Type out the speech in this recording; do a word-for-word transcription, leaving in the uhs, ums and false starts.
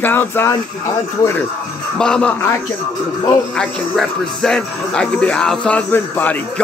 Accounts on, on Twitter. Mama, I can promote, I can represent, I can be a house husband, bodyguard.